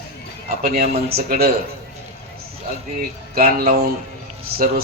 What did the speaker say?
आपण या मंचाकडं अगदी कान लावून सर्व.